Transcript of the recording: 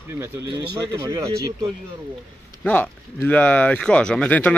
Lui mette il legno di sotto, ma lui ha la jeep. No, il coso, mette dentro.